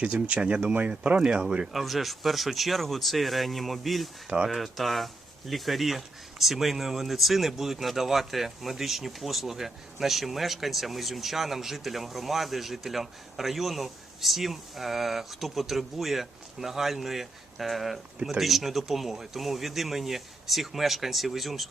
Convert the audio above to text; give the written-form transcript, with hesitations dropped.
Ізюмчан. Я думаю, правильно я говорю? А вже ж в першу чергу цей реанімобіль та лікарі сімейної медицини будуть надавати медичні послуги нашим мешканцям, ізюмчанам, жителям громади, жителям району, всім, хто потребує нагальної медичної допомоги. Тому від імені всіх мешканців Ізюмської